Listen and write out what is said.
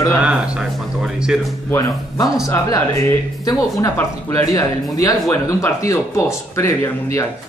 Ah, ya cuántos goles hicieron. Bueno, vamos a hablar. Tengo una particularidad del Mundial, bueno, de un partido post, previo al Mundial.